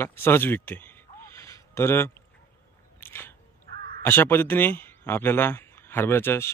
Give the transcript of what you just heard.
सहज विकते. तर अशा पद्धतीने आपल्याला हरभऱ्याच्या.